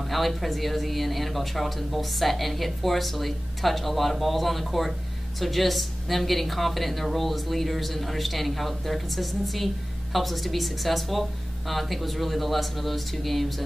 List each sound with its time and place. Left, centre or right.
0.0 s speech: centre